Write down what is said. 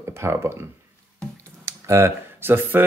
A power button. So